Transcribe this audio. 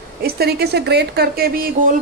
इस तरीके से ग्रेट करके भी गोल।